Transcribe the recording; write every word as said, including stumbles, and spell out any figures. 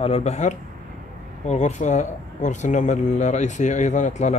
على البحر. والغرفة غرفة النوم الرئيسية أيضا إطلالة.